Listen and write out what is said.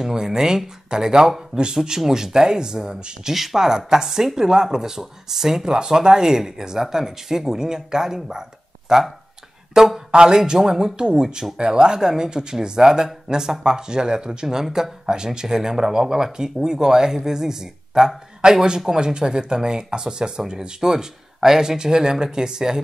No Enem, tá legal? Dos últimos 10 anos, disparado. Tá sempre lá, professor. Sempre lá. Só dá ele. Exatamente. Figurinha carimbada, tá? Então, a lei de Ohm é muito útil, é largamente utilizada nessa parte de eletrodinâmica. A gente relembra logo ela aqui, U igual a R vezes I, tá? Aí hoje, como a gente vai ver também associação de resistores, aí a gente relembra que esse R'